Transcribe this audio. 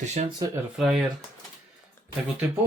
Tysięcy airfryer tego typu.